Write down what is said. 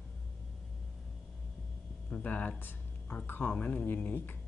that are common and unique.